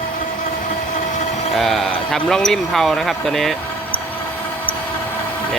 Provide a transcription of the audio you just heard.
ทำร่องริมเพลานะครับตัวนี้